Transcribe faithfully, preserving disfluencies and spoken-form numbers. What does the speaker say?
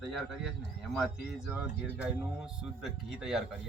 તૈયાર કરીએ છીએ ને, એમાંથી જ ગીર ગાયનું શુદ્ધ ઘી તૈયાર કરીએ.